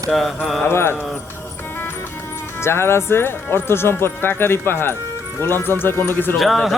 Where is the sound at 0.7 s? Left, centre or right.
Left.